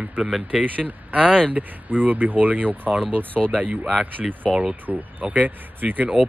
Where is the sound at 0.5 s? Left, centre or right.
Centre.